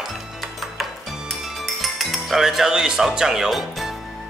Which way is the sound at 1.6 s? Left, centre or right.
Centre.